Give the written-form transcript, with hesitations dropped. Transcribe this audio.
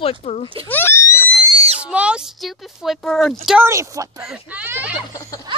Flipper. Small stupid flipper or dirty flipper.